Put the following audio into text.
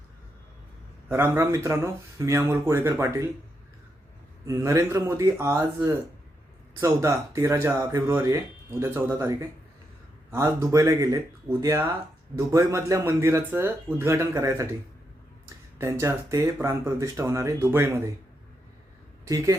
राम राम मित्रांनो, मी अमोल कोळेकर पाटील. नरेंद्र मोदी आज 14, 13 फेब्रुवारी आहे, उद्या 14 तारीख आहे. आज दुबईला गेलेत. उद्या दुबईमधल्या मंदिराचं उद्घाटन करायसाठी त्यांच्या हस्ते प्राणप्रतिष्ठा होणार आहे दुबईमध्ये. ठीक आहे.